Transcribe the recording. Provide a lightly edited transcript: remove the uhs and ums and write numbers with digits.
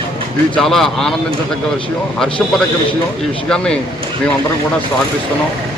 ఇది చాలా ఆనందించదగ్గ విషయం, హర్షింపదగ్గ విషయం. ఈ విషయాన్ని మేమందరం కూడా స్వాగతిస్తున్నాం.